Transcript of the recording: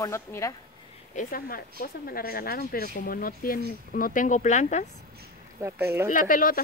No, mira, esas cosas me las regalaron, pero como no tengo plantas, La pelota. La pelota.